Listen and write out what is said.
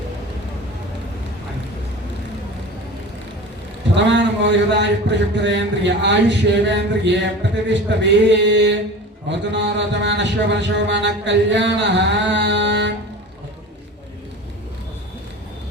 శతమానం భవతి ప్రశుభ్రేంద్రియ ఆయుష్యేవేంద్రియే ప్రతిష్టతి. రోచనో రోచమాన శోభన శోభన కళ్యాణ.